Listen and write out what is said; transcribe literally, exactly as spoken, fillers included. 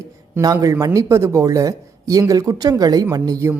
நாங்கள் மன்னிப்பது போல எங்கள் குற்றங்களை மன்னியும்.